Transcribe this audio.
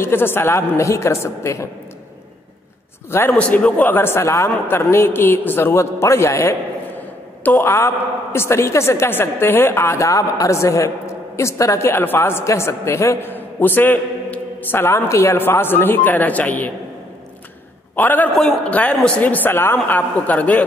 तरीके से सलाम नहीं कर सकते हैं। गैर मुस्लिमों को अगर सलाम करने की ज़रूरत पड़ जाए तो आप इस तरीके से कह सकते हैं आदाब अर्ज़ है, इस तरह के अल्फाज कह सकते हैं, उसे सलाम के ये अल्फाज नहीं कहना चाहिए। और अगर कोई गैर मुस्लिम सलाम आपको कर दे।